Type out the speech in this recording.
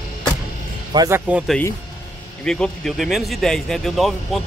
Faz a conta aí e vê quanto que deu. Deu menos de 10, né? Deu 9.